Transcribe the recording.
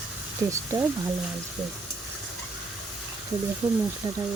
টেস্টটাও ভালো আসবে। তো দেখো মশলাটা।